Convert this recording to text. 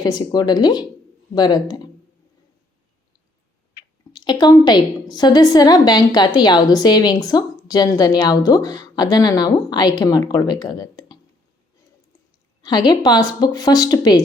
IFSC ಕೋಡಲ್ಲಿ ಬರುತ್ತೆ. Account type, ಸದಸ್ಯರ bank ಖಾತೆ ಯಾವುದು, ಸೇವಿಂಗ್ಸು, ಜನ್ಧನ್ ಯಾವುದು, ಅದನ್ನು ನಾವು ಆಯ್ಕೆ ಮಾಡ್ಕೊಳ್ಬೇಕಾಗತ್ತೆ. ಹಾಗೆ passbook first page.